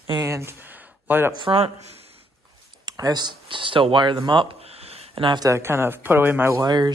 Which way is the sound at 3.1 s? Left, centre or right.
Right.